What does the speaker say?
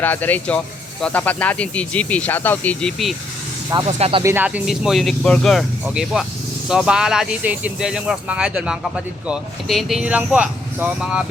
Diretso. So tapat natin TGP, shoutout TGP. Tapos katabi natin mismo Unique Burger. Okay po. So bahala dito yung Team Delyong Works mga idol, mga kapatid ko. Hintayin nyo lang po. So mga